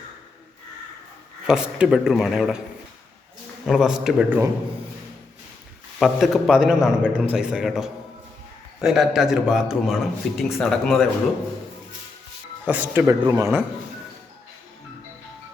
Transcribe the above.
First ബെഡ്റൂമാണ് ഇവിടെ. നമ്മുടെ ഫസ്റ്റ് ബെഡ്റൂം 10ക്ക് 11 ബെഡ്റൂം സൈസ് കേട്ടോ. അതിന്റെ അറ്റാച്ച്ഡ് ബാത്റൂമാണ്. ഫിറ്റിങ്സ് നടക്കുന്നതേ ഉള്ളൂ. ഫസ്റ്റ് ബെഡ്റൂമാണ്.